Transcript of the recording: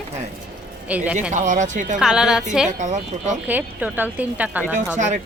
হ্যাঁ, এই দেখেন কালার আছে, এটা কালার আছে, colour total. ওকে, টোটাল তিনটা কালার হবে।